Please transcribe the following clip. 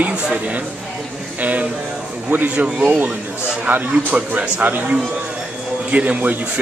You fit in, and what is your role in this? How do you progress? How do you get in where you fit?